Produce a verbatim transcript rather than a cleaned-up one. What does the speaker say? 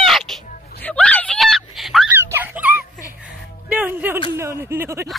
Why is he up? No, no, no, no, no, no.